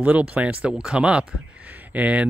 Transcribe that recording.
Little plants that will come up, and